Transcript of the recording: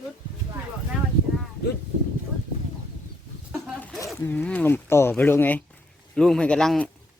ลงต่อไปลุงไง ลุงเพิ่นกำลัง